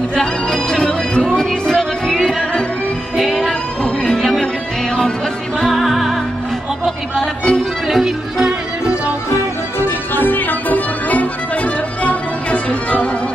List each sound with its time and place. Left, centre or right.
0.1 s music: centre
3.8 s music: centre
4.2 s music: centre
5.6 s music: centre
7.2 s music: centre
7.9 s music: centre
9.8 s music: left